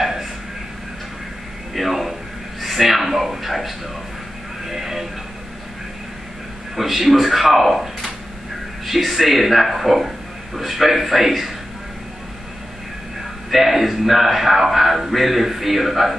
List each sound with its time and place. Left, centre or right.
0.0 s a sound: centre
1.7 s a man's voice: centre
6.8 s speech: centre
13.5 s speech: centre